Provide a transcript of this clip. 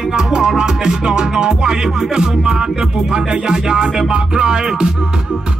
A war and they don't know why. The woman, the papa, the yaya, them a cry.